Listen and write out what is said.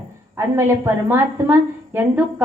ಅಂದಮೇಲೆ ಪರಮಾತ್ಮ ಎಂದೂ.